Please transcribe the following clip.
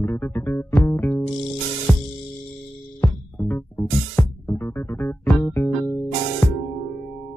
(no speech)